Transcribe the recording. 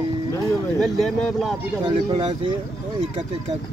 Me le me bla ti. Le bla ti, ikat ikat.